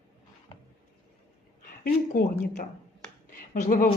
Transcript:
Інкогніто. Можливо,